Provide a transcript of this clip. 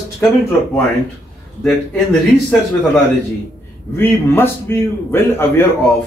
Coming to a point that in research methodology, we must be well aware of.